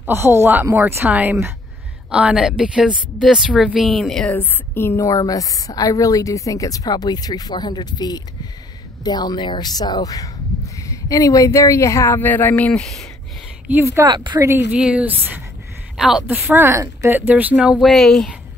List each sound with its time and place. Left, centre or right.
0.0 s speech: right; by 4.3 s centre
4.3 s a woman's voice: left
12.2 s speech: left
12.7 s speech: centre
13.7 s speech: right
14.0 s speech: right
14.7 s speech: centre
16.0 s speech: centre
16.5 s speech: right
17.7 s speech: centre